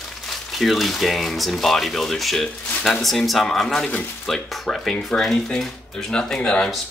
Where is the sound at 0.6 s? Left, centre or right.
Centre.